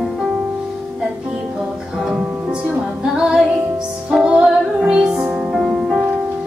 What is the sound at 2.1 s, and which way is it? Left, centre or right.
Music, centre.